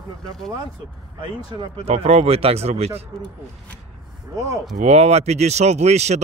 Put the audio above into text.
Для балансу, а інша на педалі. Попробуй так зробити. Початку руху. Вов! Вова підійшов ближче до.